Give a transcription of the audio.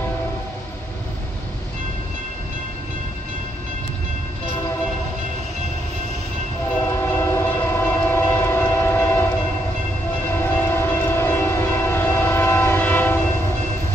(no speech)